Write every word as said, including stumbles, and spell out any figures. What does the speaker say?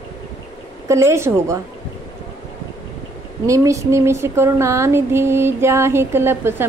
कलेश होगा। निमिष निमिष करुणा निधि जाहि कलप।